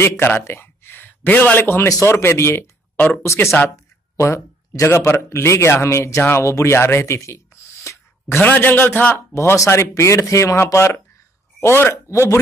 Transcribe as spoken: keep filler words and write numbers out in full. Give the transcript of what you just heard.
देख कर आते हैं। भेड़ वाले को हमने सौ रुपये दिए और उसके साथ वह जगह पर ले गया हमें जहां वो बुढ़िया रहती थी। घना जंगल था, बहुत सारे पेड़ थे वहां पर, और वो बुढ़िया।